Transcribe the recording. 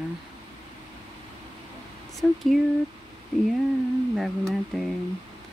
So cute. Ayan, bago natin.